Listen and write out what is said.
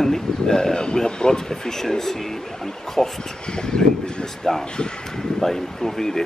We have brought efficiency and cost of doing business down by improving the